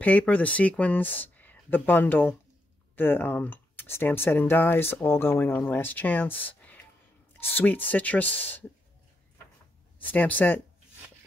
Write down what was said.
Paper, the sequins, the bundle, the stamp set and dies, all going on last chance. Sweet Citrus stamp set.